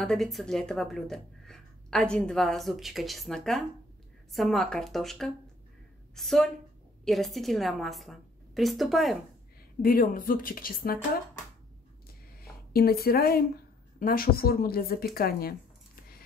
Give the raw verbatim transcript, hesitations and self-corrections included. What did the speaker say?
Понадобится для этого блюда один-два зубчика чеснока, сама картошка, соль и растительное масло. Приступаем. Берем зубчик чеснока и натираем нашу форму для запекания.